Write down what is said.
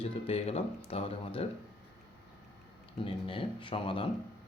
যেহেতু পেয়ে গেলাম, তাহলে আমাদের নির্ণয়ের সমাধান।